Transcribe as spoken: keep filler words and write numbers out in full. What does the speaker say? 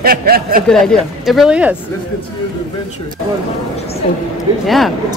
It's a good idea. It really is. Let's continue the adventure. Yeah.